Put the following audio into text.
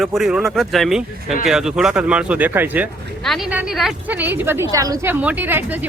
પૂરી રોનક નથી જામી, કેમ કે હજુ થોડાક જ માણસો દેખાય છે. નાની નાની રાઈડ છે ને એ જ બધી ચાલુ છે, મોટી રાઈડ હજી.